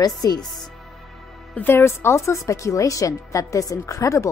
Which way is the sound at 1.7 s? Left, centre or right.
Left.